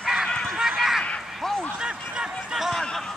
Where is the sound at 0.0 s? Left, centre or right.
Centre.